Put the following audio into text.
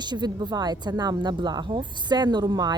Що відбувається нам на благо, все нормально.